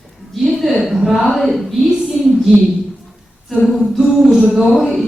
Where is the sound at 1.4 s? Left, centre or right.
Centre.